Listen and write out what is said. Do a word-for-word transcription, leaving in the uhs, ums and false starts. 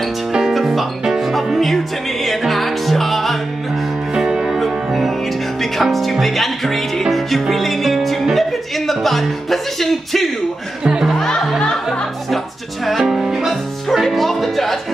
The funk of mutiny in action. Before a weed becomes too big and greedy, you really need to nip it in the bud. Position two. Starts to turn, you must scrape off the dirt.